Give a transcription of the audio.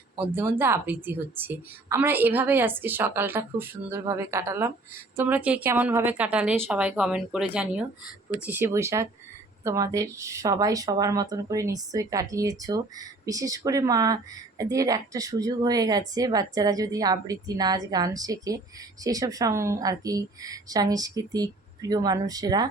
মধ্যে মধ্যে আবৃত্তি হচ্ছে। আমরা এভাবেই আজকে সকালটা খুব সুন্দরভাবে কাটালাম। তোমরা কে কেমনভাবে কাটালে সবাই কমেন্ট করে জানিও। 25শে বৈশাখ তোমাদের সবাই সবার মতন করে নিশ্চয়ই কাটিয়েছো। বিশেষ করে মাদের একটা সুযোগ হয়ে গেছে, বাচ্চারা যদি আবৃত্তি, নাচ, গান শেখে, সেসব আর কি সাংস্কৃতিক প্রিয় মানুষেরা।